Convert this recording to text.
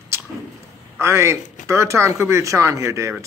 I mean, third time could be a charm here, David.